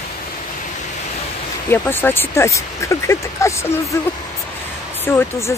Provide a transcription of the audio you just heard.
Я пошла читать, как эта каша называется. Все, это уже.